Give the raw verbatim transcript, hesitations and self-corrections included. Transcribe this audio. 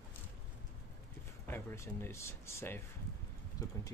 If everything is safe to continue.